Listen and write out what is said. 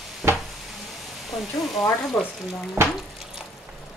కొంచెం వాటర్ పోసుకుందాము.